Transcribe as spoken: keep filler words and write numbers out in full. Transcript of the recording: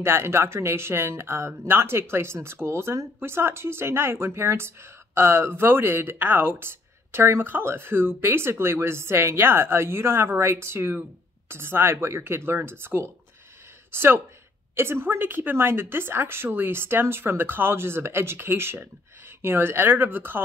That indoctrination um, not take place in schools. And we saw it Tuesday night when parents uh, voted out Terry McAuliffe, who basically was saying, yeah, uh, you don't have a right to, to decide what your kid learns at school. So it's important to keep in mind that this actually stems from the colleges of education. You know, as editor of the college,